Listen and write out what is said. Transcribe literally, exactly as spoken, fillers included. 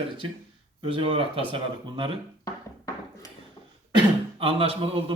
için özel olarak tasarladık bunları. Anlaşmalı olduğumuz.